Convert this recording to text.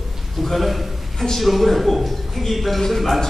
북한은 핵실험을 했고 핵이 있다는 것을.